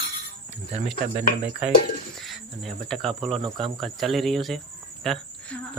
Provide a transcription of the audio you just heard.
ધર્મિષ્ઠાબેનને બે ખાઈ અને બટાકા ફોલવાનું કામકાજ ચાલી રહ્યું છે. હા.